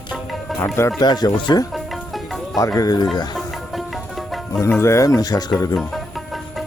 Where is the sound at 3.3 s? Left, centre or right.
Centre.